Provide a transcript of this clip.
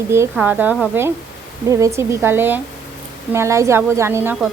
দিয়ে খাওয়া দাওয়া হবে। ভেবেছি বিকালে মেলায় যাব, জানি না।